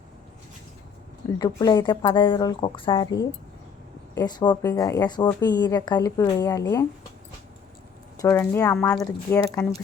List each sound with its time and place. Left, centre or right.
1.4 s a woman's voice: centre
4.2 s a woman's voice: centre
8.2 s a woman's voice: centre